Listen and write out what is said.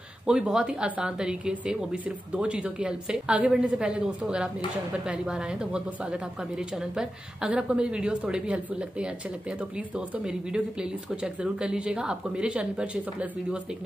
वो भी बहुत ही आसान तरीके से, वो भी सिर्फ दो चीज़ों की हेल्प से। आगे बढ़ने से पहले दोस्तों, अगर आप मेरे चैनल पर पहली बार आए हैं तो बहुत बहुत स्वागत है आपका मेरे चैनल पर। अगर आपको मेरी वीडियोस थोड़े भी हेल्पफुल लगते हैं, अच्छे लगते हैं, तो प्लीज़ दोस्तों मेरी वीडियो की प्लेलिस्ट को चेक जरूर कर लीजिएगा। आपको मेरे चैनल पर 600 प्लस वीडियोस देखने